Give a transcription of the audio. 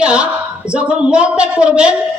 যখন মল ত্যাগ করবেন।